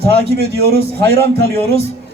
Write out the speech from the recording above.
Takip ediyoruz, hayran kalıyoruz.